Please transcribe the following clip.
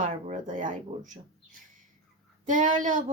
Var burada Yay burcu. Değerli